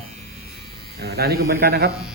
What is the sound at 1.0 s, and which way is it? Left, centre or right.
Speech, right.